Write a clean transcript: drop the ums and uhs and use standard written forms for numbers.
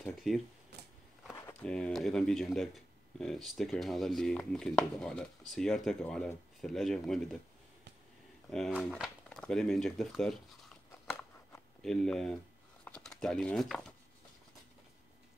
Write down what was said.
كثير. أيضا بيجي عندك sticker هذا اللي ممكن توضعه على سيارتك أو على الثلاجة، وين بدك. بعدين بيجيك دفتر التعليمات.